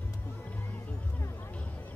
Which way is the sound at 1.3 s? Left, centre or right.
Left.